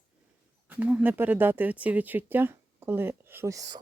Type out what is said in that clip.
Ну, не передати оці відчуття, коли щось.